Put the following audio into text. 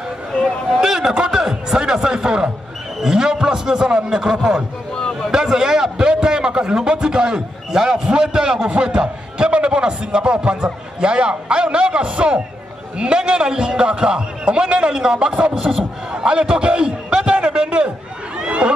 Ine kote Saida Saifora. Yo place noza na nécropole. Deze yaya beta ye makasi lubotika ye. Yaya fueta ya kofueta. Keba nde bona Singapore panza. Yaya ayo nayoka son ndenge nalingaka. Omoi ndenge nalingaka bakisa mosusu. Ale tokei beta ye na ebende.